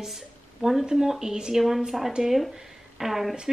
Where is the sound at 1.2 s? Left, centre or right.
Right.